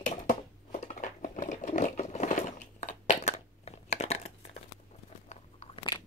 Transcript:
(no speech)